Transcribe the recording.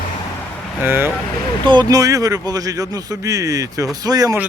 То одну Ігорю положіть, одну собі і цього. Своє може.